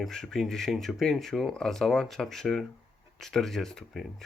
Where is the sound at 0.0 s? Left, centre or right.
Centre.